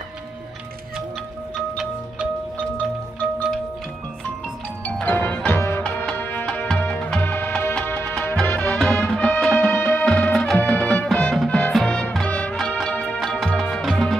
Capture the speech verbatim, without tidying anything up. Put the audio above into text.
(no speech)